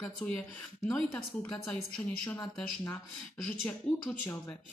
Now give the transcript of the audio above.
No i ta współpraca jest przeniesiona też na życie uczuciowe.